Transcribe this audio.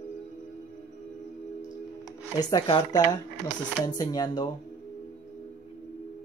Esta carta nos está enseñando.